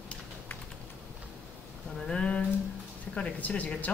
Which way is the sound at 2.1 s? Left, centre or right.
Centre.